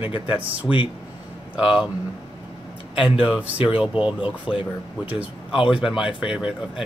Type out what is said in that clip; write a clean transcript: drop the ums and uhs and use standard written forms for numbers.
Gonna get that sweet end of cereal bowl milk flavor, which has always been my favorite of